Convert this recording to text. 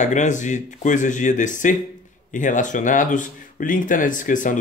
Instagrams de coisas de EDC e relacionados. O link está na descrição do